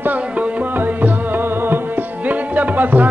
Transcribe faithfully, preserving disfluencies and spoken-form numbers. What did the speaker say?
بنگ مایا۔ دل چ پسند۔